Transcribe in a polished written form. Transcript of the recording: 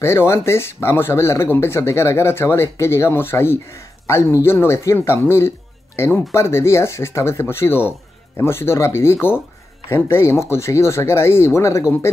Pero antes, vamos a ver las recompensas de cara a cara, chavales, que llegamos ahí al 1.900.000 en un par de días. Esta vez hemos ido rapidico, gente, y hemos conseguido sacar ahí buenas recompensas.